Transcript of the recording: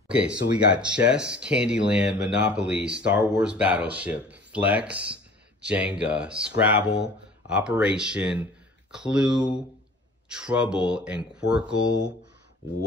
Okay, so we got Chess, Candyland, Monopoly, Star Wars Battleship, Flex, Jenga, Scrabble, Operation, Clue, Trouble, and Qwirkle.